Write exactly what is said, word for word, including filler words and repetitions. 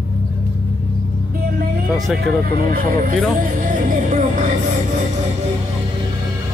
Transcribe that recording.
Entonces se quedó con un solo tiro.